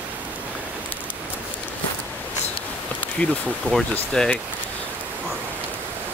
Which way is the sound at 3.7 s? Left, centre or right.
Centre.